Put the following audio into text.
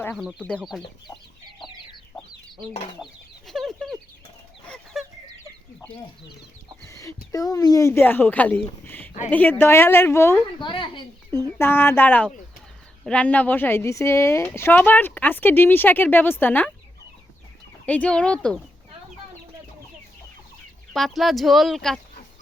এখন তো দেখো খালি। তুমি এই দেখো খালি, এদিকে দয়ালের বউ। না দাঁড়াও, রান্না বসাই দিছে সবার। আজকে ডিমি শাকের ব্যবস্থা না, এই যে ওরও তো পাতলা ঝোল।